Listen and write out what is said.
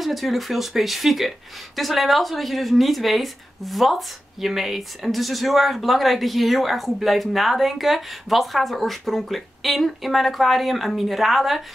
Is natuurlijk veel specifieker. Het is alleen wel zo dat je dus niet weet wat je meet. En het is dus heel erg belangrijk dat je heel erg goed blijft nadenken. Wat gaat er oorspronkelijk in mijn aquarium aan mineralen?